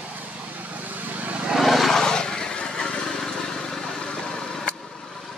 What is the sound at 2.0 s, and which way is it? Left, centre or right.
Vehicle, centre.